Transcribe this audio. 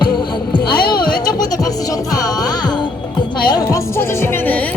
아유, 왼쪽 분들 박수 좋다. 자, 여러분 박수 쳐주시면은.